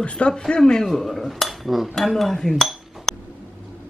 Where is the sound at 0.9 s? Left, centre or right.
Centre.